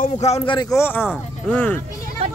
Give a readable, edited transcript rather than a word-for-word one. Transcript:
Mukaon gani ko. Ah.